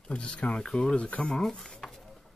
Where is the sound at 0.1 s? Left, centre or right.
Left.